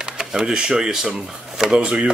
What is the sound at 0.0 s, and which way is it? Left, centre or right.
Speech, centre.